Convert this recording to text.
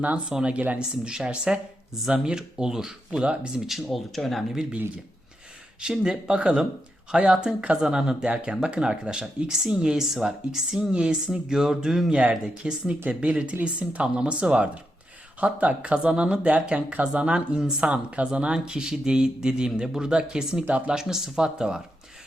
Sonra gelen isim düşerse zamir olur. Bu da bizim için oldukça önemli bir bilgi. Şimdi bakalım, hayatın kazananı derken bakın arkadaşlar, X'in Y'si var. X'in Y'sini gördüğüm yerde kesinlikle belirtili isim tamlaması vardır. Hatta kazananı derken kazanan insan, kazanan kişi dediğimde burada kesinlikle adlaşmış sıfat da var.